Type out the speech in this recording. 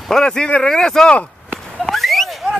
Ahora sí, de regreso.